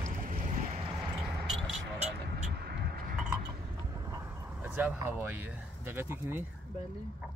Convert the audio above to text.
دست شما درد نکنه. عجب هواییه. دقت کنی؟ بله.